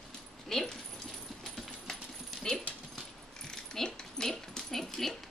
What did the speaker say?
Limp. Limp. Limp, limp, limp, limp.